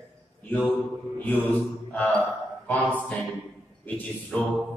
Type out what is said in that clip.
You use a constant which is rho.